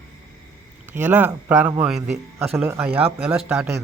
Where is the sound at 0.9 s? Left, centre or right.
Centre.